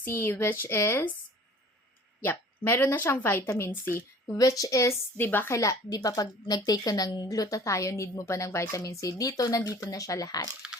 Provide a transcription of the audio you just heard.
C, which is, yep, meron na siyang vitamin C, which is, 'di ba, pag nag-take ka ng glutathione, need mo pa ng vitamin C. Dito, nandito na siya lahat.